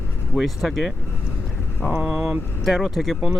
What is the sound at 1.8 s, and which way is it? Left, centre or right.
Speech, centre.